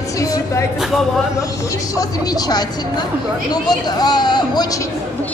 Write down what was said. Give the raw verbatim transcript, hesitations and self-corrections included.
И считайте слова. И все замечательно. Но вот э, очень.